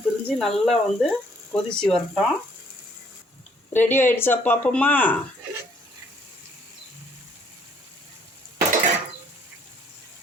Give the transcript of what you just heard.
பிரிஞ்சு நல்லா வந்து கொதிச்சு வரட்டும். ரெடி ஆகிடுச்சா பார்ப்போமா?